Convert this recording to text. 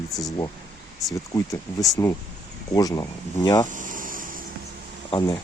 Це зло. Святкуйте весну кожного дня, а не.